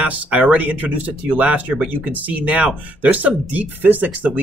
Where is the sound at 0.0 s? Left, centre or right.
Right.